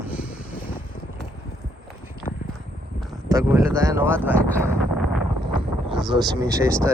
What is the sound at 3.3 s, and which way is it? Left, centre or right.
Speech, centre.